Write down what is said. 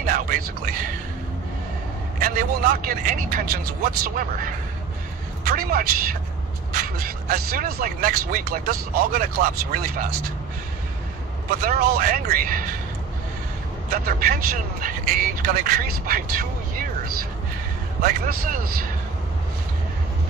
Now, basically. And they will not get any pensions whatsoever. Pretty much, as soon as like next week, like this is all gonna collapse really fast. But they're all angry that their pension age got increased by 2 years. Like this is.